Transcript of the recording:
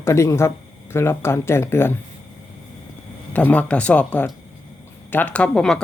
กระดิ่งครับ เพื่อรับการแจ้งเตือน ถ้ามักถ้าชอบก็จัดครับ บ่มัก